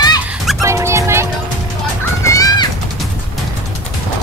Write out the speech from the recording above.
ไปโรงเรียนไหม